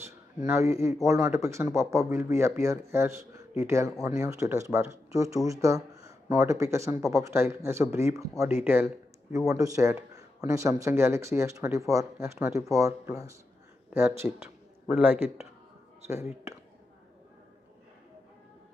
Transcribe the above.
Now all notification pop-up will be appear as detail on your status bar. So choose the notification pop-up style as a brief or detail you want to set on your Samsung Galaxy S24, S24 Plus. That's it. We like it, share it.